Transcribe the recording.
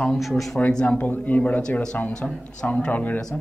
Sound source, for example, यहीँबाट चाहिँ एउटा साउन्ड छ, साउन्ड ट्राभल गरिरहेछ।